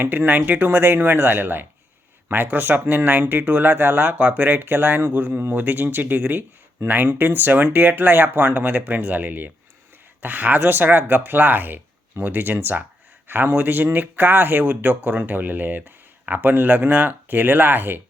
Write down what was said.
1992मध्ये invent झालेला आहे. मायक्रोसॉफ्टने 92ला त्याला कॉपीराईट केला आणि मोदीजींची डिग्री 1978ला ह्या फॉन्टमध्ये प्रिंट झालेली आहे. तर हा जो सगळा गफला आहे मोदीजींचा, हा मोदीजींनी का हे उद्योग करून ठेवलेले आहेत? आपण लग्न केलेलं आहे.